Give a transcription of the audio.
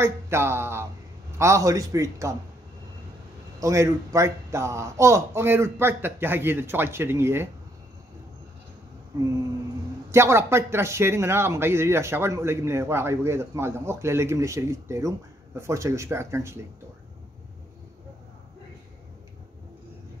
Part a Holy Spirit come. Ongeru el part a, oh, ongeru el part a tia kid el soak el share er ngii e. Tia kora part er a sharing er ngak me ngka kid er a Siabal me uchul a ki mle kora kaibeked el kmal dengchokl, le ki mle share er ngii el terung, of course, a ousbech a translator.